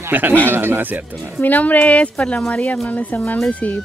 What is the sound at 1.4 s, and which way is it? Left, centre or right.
Speech, left.